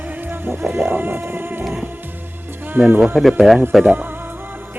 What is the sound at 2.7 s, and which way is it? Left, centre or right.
Speech, right.